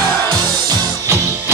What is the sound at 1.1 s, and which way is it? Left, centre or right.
Music, right.